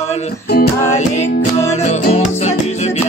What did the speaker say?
À l'école, on s'amuse bien.